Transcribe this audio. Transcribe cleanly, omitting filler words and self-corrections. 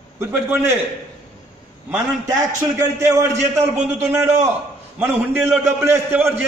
గుర్తుపెట్టుకోండి, మనం ట్యాక్సులు కడితే వాడు జీతాలు పొందుతున్నాడు, మనం హుండీలో డబ్బులు వేస్తే వాడు.